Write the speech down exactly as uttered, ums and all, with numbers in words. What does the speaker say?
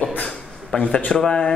Od paní Thatcherové.